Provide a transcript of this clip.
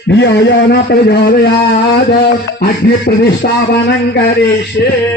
ధియో యో న ప్రచోదయాత్. అగ్ని ప్రతిష్టాపనం కరిష్యే.